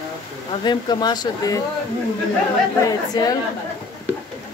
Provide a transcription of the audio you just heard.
Avem cămașă de băiețel.